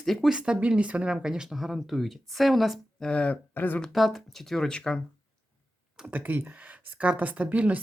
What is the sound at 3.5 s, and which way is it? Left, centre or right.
Speech, left.